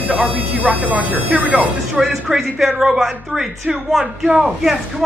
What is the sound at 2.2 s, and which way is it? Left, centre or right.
Speech, centre.